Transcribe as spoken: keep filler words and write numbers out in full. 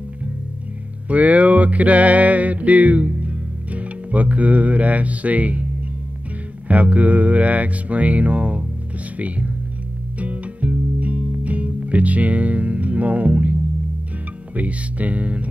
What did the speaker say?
Well, what could I do? What could I say? How could I explain all this feeling? Bitching, moaning, wasting.